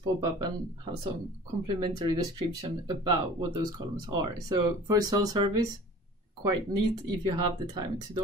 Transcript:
Pop up and have some complementary description about what those columns are. So for self-service, quite neat if you have the time to do.